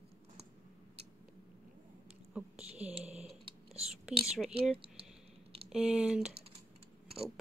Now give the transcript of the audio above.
Okay, this piece right here, and okay.